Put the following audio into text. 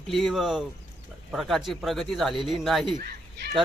कुठलीही प्रकारची प्रगती झालेली नाही. तर.